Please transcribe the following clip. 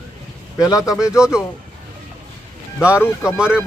પહેલાં તમે જોજો, દારૂ કમરે.